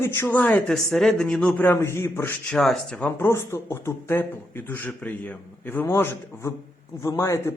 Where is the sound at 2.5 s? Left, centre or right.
Centre.